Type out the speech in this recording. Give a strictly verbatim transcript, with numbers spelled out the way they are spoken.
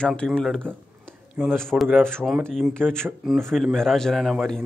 तुम लड़कह युहुंद अस फोटोग्राफ छु होमुत। यम क्या नुफिल महराज रैनावारी।